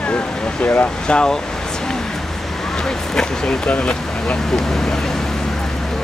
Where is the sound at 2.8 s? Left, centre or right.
Centre.